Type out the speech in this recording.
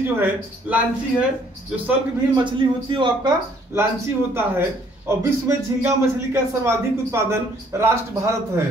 जो है लांची है। जो शल्क विहीन मछली होती है वो आपका लांची होता है। और विश्व में झींगा मछली का सर्वाधिक उत्पादन राष्ट्र भारत है।